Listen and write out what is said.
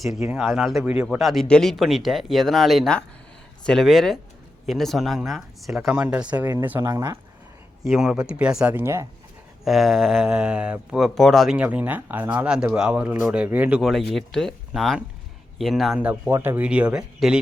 பேசியிருக்கிறீங்க. அதனால தான் வீடியோ போட்டேன். அதை டெலீட் பண்ணிட்டேன். எதனாலேன்னா சில பேர் என்ன சொன்னாங்கன்னா, சில கமெண்டர்ஸ் என்ன சொன்னாங்கன்னா, இவங்களை பற்றி பேசாதீங்க, போடாதீங்க அப்படின்னா. அதனால் அந்த அவர்களோட வேண்டுகோளை ஏற்று நான் என்ன அந்த போட்ட வீடியோவை டெலீட்.